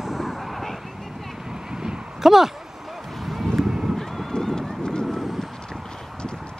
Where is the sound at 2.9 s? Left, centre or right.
Centre.